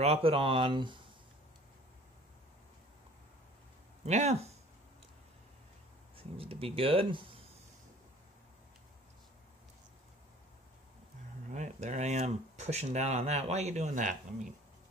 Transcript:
Drop it on. Yeah. Seems to be good. All right, there I am pushing down on that. Why are you doing that? Let me.